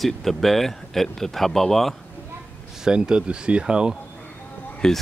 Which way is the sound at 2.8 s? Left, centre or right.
Centre.